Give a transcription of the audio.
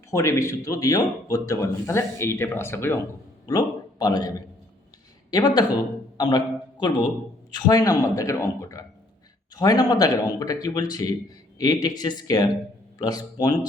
4ab সূত্র দিয়েও করতে পারলাম। তাহলে এই টাইপের আশা করি অঙ্কগুলো পারা যাবে। এবার দেখো, আমরা করব 6 নম্বর দাগের অঙ্কটা। 6 নম্বর দাগের অঙ্কটা কি বলছে? 8x² plus.